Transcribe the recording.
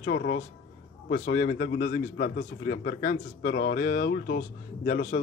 Cachorros, pues obviamente algunas de mis plantas sufrían percances, pero ahora de adultos ya los he